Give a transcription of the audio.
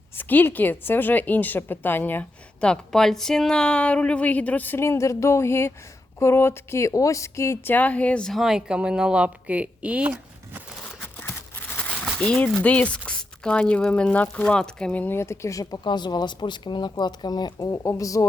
Скільки? Це вже інше питання. Так, пальці на рульовий гідроциліндр довгі, короткі, оськи, тяги з гайками на лапки і диск з тканевими накладками. Ну, я такі вже показувала з польськими накладками у обзорі.